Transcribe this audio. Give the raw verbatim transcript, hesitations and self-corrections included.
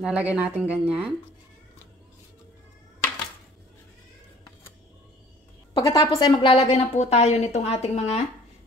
Lalagay natin ganyan. Pagkatapos ay maglalagay na po tayo nitong ating mga